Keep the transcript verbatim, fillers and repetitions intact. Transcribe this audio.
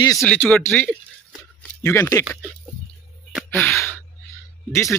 This लिचुको tree you can take this.